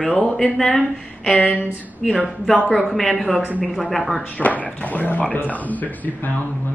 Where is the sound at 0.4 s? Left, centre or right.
Centre.